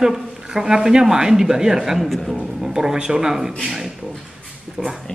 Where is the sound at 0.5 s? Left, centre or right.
Centre.